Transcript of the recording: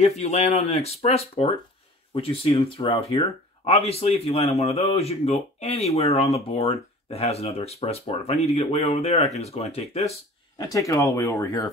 If you land on an express port, which you see them throughout here, obviously if you land on one of those, you can go anywhere on the board that has another express port. If I need to get way over there, I can just go and take this and take it all the way over here.